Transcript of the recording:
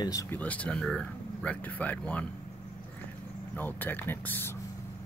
This will be listed under Rectified 1, an old Technics.